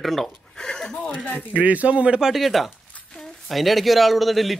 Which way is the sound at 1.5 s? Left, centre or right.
Right.